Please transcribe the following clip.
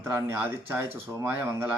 మంత్రాన్ని ఆదిత్యాయ చ సోమాయ మంగళ.